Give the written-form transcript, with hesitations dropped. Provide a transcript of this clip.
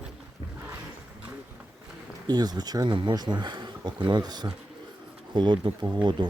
І, звичайно, можна окунатися в холодну погоду.